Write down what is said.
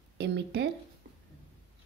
Emitter.